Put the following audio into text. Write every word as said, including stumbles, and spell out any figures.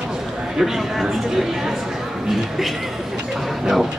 No.